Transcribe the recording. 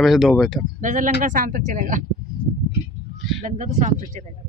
बजे से 2 बजे तक। वैसे लंगर शाम तक चलेगा, लंगर तो शाम तक चलेगा।